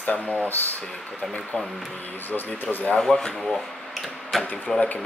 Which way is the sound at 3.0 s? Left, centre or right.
Centre.